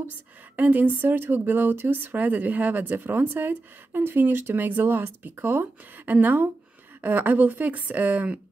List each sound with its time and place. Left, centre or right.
0.6 s speech: right